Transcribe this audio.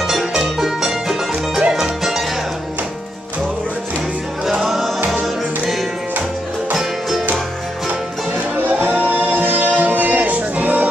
Over to the dollar bill.